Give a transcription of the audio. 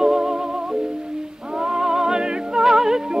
Alt hvad du.